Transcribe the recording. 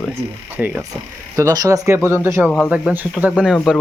জি। ঠিক আছে। তো দর্শক, আজকে এ পর্যন্ত। সবাই ভালো থাকবেন, সুস্থ থাকবেন এবং।